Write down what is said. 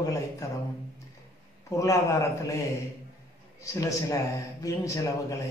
தரும். பொருளாதாரத்திலே சில சில வீண் செலவுகளை.